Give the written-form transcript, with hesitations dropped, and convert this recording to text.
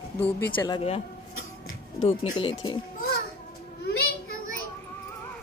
धूप भी चला गया, धूप निकली थी।